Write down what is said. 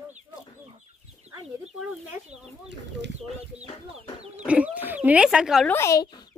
Nws nej xav kom lub es.